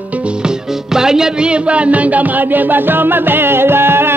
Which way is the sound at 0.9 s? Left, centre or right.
Centre.